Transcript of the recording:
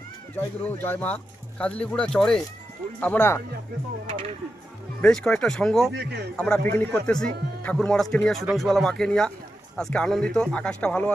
জয় গুরু জয় মা। কাজলিগুড়া চরে আমরা বেশ কয়েকটা সঙ্গ আমরা পিকনিক করতেছি ঠাকুর মহারাজকে নিয়ে, সুধাংশুবালা মাকে নিয়ে। আজকে আনন্দিত, আকাশটা ভালো।